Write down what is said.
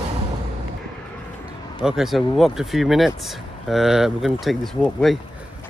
Okay, so we walked a few minutes. We're going to take this walkway.